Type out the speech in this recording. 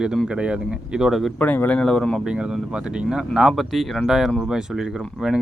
எதுவும் கிடையாதுங்க. இதோட விற்பனை விலை நிலவரம் அப்படிங்கிறது வந்து பார்த்துட்டிங்கன்னா 42,000 ரூபாய் சொல்லியிருக்கிறோம். வேணுங்க.